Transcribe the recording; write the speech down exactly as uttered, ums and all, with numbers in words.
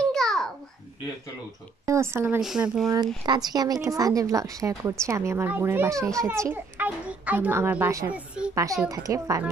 Go. চলো উঠো। আসসালামু আলাইকুম এভরিওয়ান। আজকে আমি একটা Sunday vlog share করছি। আমি আমার বোনের বাসায় এসেছি। আমার বাসার পাশেই থাকে, ফাইভ।